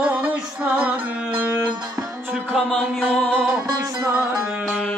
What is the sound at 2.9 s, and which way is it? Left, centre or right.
Music, centre.